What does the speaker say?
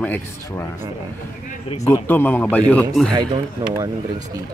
Extra. Gutom ang mga bayot. Drinks? I don't know anong drinks dito.